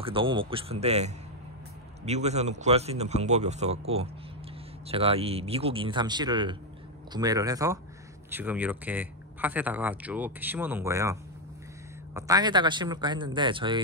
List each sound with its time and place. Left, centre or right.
0.0 s speech: centre